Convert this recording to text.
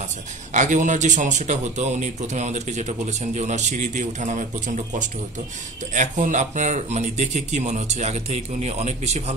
আচ্ছা, আগে ওনার যে সমস্যাটা হতো, উনি প্রথমে আমাদেরকে যেটা বলেছেন যে ওনার সিঁড়ি দিয়ে ওঠা নামায় প্রচন্ড কষ্ট হতো। তো এখন আপনার মানে দেখে কি মনে হচ্ছে, আগে থেকে কি উনি অনেক বেশি ভালো?